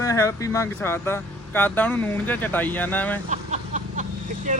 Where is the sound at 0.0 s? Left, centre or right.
Centre.